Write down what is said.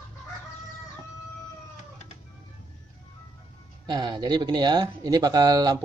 Nah, jadi begini ya. Ini bakal lampu.